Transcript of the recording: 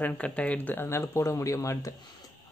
Cut ஆகிடுது, அதனால போட முடிய மாட்டுது.